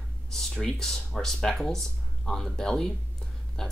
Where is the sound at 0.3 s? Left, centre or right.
Centre.